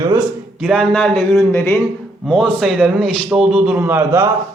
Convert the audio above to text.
Girenlerle ürünlerin mol sayılarının eşit olduğu durumlarda.